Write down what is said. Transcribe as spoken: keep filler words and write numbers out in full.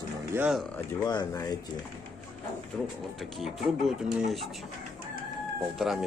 Я одеваю на эти вот такие трубы, вот у меня есть полтора метра.